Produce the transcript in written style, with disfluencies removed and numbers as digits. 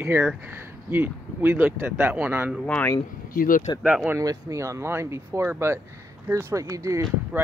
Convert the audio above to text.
Here, we looked at that one online. You looked at that one with me online before, but here's what you do.